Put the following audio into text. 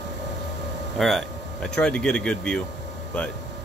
Alright, I tried to get a good view, but